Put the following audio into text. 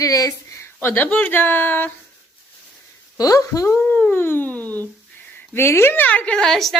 O da burada. Huhu. Vereyim mi arkadaşlar?